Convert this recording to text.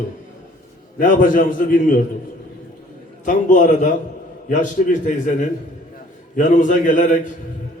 Ne yapacağımızı bilmiyorduk. Tam bu arada yaşlı bir teyzenin yanımıza gelerek.